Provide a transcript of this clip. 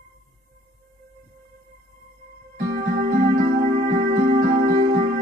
(no speech)